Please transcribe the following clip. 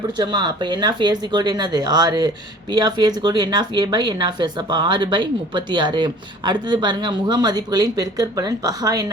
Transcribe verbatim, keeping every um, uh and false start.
கண்டுபிடிச்சோமா? அப்போ என் of A equal என்னது? ஆறு. P of A equal n of A by n of S. அப்போ ஆறு பை முப்பத்தி ஆறு. அடுத்தது பாருங்கள், முக மதிப்புகளின் பெருக்கற்பலன் பகா எண்.